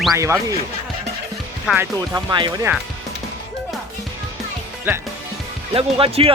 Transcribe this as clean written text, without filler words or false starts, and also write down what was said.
ไมวะพี่ ถ่ายตูดทำไมวะเนี่ย แล้วกูก็เชื่อ